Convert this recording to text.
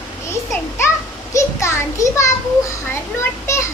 ए संता कि गांधी बाबू हर नोट पे।